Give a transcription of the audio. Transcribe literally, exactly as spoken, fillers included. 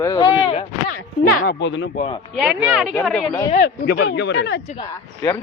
என்ன? போனா போதுன்னு போ. என்ன அடிக்க வர்றியா நீ? இங்க பாரு, இங்க பாரு. விட்டேன்னு வச்சுக்க. தெரிஞ்ச.